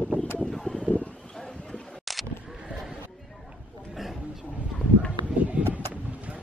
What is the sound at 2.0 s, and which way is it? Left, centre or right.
Vehicle, centre.